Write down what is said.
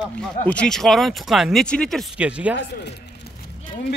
Uchinchi qorin tuqqan. Necha litr sutga, jigar?